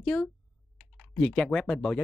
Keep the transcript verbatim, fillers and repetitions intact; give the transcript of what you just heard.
Chứ. Việc trang web bên Bộ Giáo.